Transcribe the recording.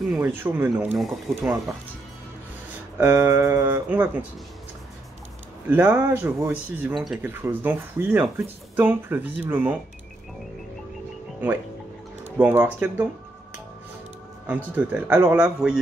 De nourriture, mais non, on est encore trop tôt dans la partie. On va continuer. Là, je vois aussi visiblement qu'il y a quelque chose d'enfoui, un petit temple visiblement. Ouais. Bon, on va voir ce qu'il y a dedans. Un petit autel. Alors là, vous voyez.